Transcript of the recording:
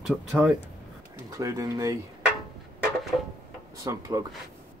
Up tight, including the sump plug.